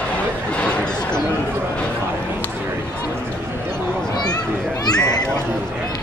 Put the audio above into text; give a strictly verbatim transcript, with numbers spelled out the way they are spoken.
Because they just come in for five minute series.